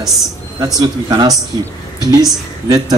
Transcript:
That's what we can ask you. Please let.